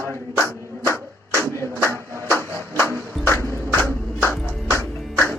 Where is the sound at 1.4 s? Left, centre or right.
Left.